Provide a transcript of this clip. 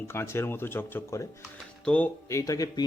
কাঁচের মতো চকচক করে। তো এইটাকে।